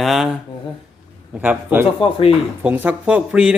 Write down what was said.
นะครับ ผงซักฟอกฟรี ผงซักฟอกฟรี